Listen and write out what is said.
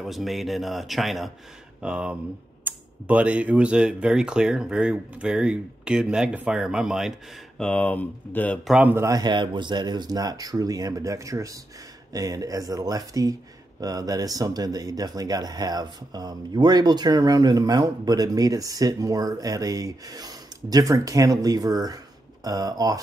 Was made in China. But it was a very clear, very, very good magnifier in my mind. The problem that I had was that it was not truly ambidextrous. And as a lefty, that is something that you definitely got to have. You were able to turn around in a mount, but it made it sit more at a different cantilever off.